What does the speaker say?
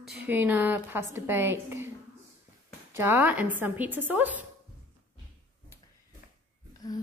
Tuna pasta bake jar and some pizza sauce.